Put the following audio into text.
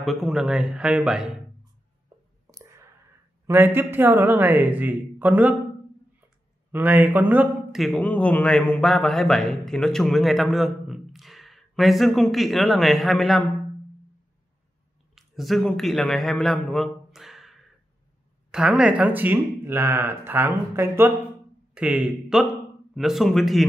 Cuối cùng là ngày 27. Ngày tiếp theo đó là ngày gì? Con nước. Ngày con nước thì cũng gồm ngày mùng 3 và 27 thì nó trùng với ngày tam nương. Ngày dương cung kỵ nó là ngày 25. Dương cung kỵ là ngày 25 đúng không? Tháng này tháng 9 là tháng Canh Tuất, thì Tuất nó xung với Thìn.